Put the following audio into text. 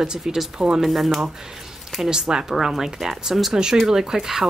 If you just pull them and then they'll kind of slap around like that. So I'm just going to show you really quick how